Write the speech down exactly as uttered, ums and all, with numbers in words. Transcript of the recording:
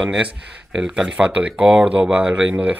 El Califato de Córdoba, el Reino de